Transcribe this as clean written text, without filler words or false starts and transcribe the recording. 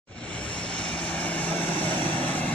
(no speech)